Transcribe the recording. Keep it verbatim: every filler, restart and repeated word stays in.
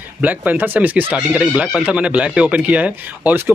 Black panther से हम इसकी स्टार्टिंग करेंगे। ब्लैक पैंथर मैंने ब्लैक पे ओपन किया है और इसके।